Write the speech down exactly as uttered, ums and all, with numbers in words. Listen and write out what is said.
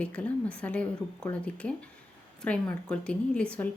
ಬೇಕಲ್ಲ ಮಸಾಲೆ ರುಬ್ಕೊಳ್ಳೋದಕ್ಕೆ ಫ್ರೈ ಮಾಡ್ಕೊಳ್ತೀನಿ. ಇಲ್ಲಿ ಸ್ವಲ್ಪ.